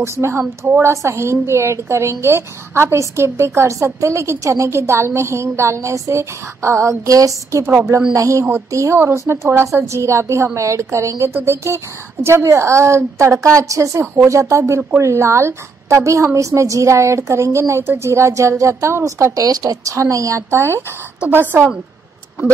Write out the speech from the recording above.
उसमें हम थोड़ा सा हींग भी ऐड करेंगे। आप स्किप भी कर सकते हैं, लेकिन चने की दाल में हींग डालने से गैस की प्रॉब्लम नहीं होती है। और उसमें थोड़ा सा जीरा भी हम ऐड करेंगे। तो देखिए जब तड़का अच्छे से हो जाता है बिल्कुल लाल, तभी हम इसमें जीरा ऐड करेंगे, नहीं तो जीरा जल जाता है और उसका टेस्ट अच्छा नहीं आता है। तो बस।